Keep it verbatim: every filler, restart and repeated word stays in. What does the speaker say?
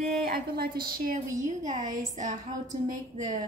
Today I would like to share with you guys uh, how to make the